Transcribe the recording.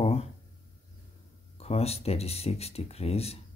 Cos 36 degrees.